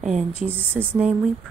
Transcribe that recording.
In Jesus' name we pray.